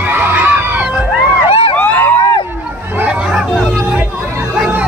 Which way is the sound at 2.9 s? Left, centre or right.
Centre.